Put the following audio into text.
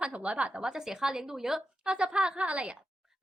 1,600 บาท แต่ว่าจะเสียค่าเลี้ยงดูเยอะ ค่าเสื้อผ้าค่าอะไรอ่ะ